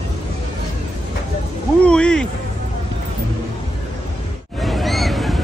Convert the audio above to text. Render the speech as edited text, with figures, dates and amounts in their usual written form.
Kouri!